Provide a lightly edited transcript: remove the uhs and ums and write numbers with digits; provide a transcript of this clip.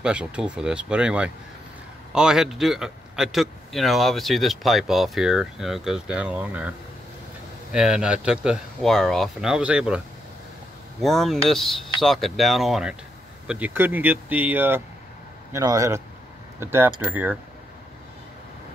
Special tool for this, but anyway, all I had to do, I took, you know, obviously this pipe off here, you know, it goes down along there, and I took the wire off, and I was able to worm this socket down on it, but you couldn't get the, you know, I had an adapter here.